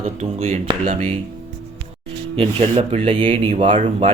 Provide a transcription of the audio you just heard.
தூங்கு என் செல்லமே. என் செல்ல பிள்ளையே, நீ வாழும்.